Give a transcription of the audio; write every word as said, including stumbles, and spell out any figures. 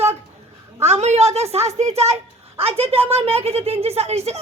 আমি ওদের শাস্তি চাই। আর যেতে আমার মেয়েকে যে তিন।